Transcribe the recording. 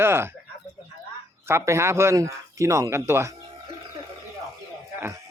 อ ครับ ไปหาเพิ่น พี่น้องกันตัว อ่ะ